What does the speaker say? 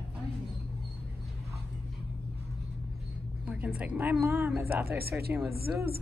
Morgan's like, my mom is out there searching with Zuzu.